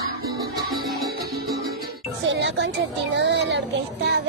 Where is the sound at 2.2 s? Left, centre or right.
Right.